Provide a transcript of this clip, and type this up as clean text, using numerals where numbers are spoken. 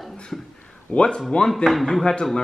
What's one thing you had to learn?